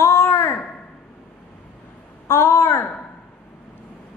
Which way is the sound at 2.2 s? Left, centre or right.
Left.